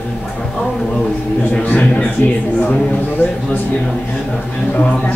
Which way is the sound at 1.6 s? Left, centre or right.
Left.